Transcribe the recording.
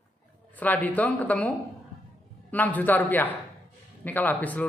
Setelah dihitung ketemu 6 juta rupiah. Ini kalau habis seluruh.